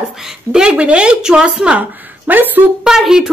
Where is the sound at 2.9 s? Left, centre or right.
Centre.